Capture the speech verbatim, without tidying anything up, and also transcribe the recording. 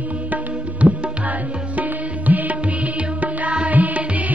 अर्श से पियू लाए।